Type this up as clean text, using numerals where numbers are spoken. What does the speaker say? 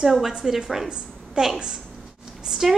So what's the difference? Thanks. Stem